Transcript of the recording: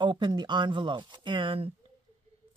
open the envelope. And